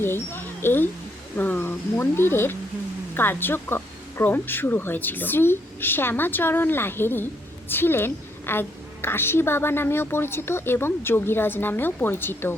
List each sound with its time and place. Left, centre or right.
0.0 s mouse: left
1.4 s a woman's voice: left